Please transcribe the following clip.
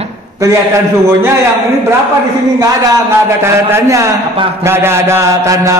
Kelihatan suhunya yang ini berapa di sini nggak ada tanda-tandanya, nggak ada tanda.